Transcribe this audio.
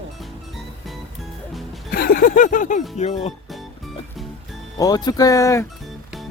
귀여워. 어, 축하해.